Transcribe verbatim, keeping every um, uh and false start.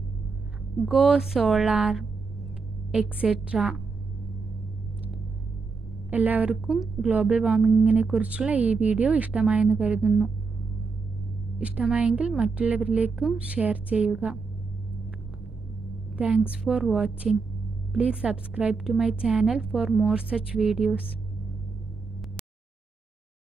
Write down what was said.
Go solar, etcetera. എല്ലാവർക്കും global വാർമിങ്ങിനെ കുറിച്ചുള്ള ഈ വീഡിയോ ഇഷ്ടമായെന്ന് കരുതുന്നു. ഇഷ്ടമായെങ്കിൽ മറ്റുള്ളവരിലേക്കും ഷെയർ ചെയ്യുക. Thanks for watching. Please subscribe to my channel for more such videos.